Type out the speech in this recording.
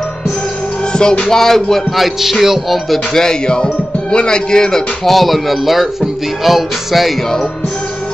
So why would I chill on the dayo when I get a call, an alert from the OSAO?